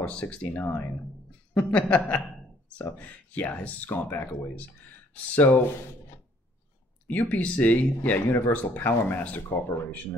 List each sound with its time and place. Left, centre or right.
0.0 s speech: centre
0.5 s speech: left
1.7 s speech: centre
7.1 s speech: left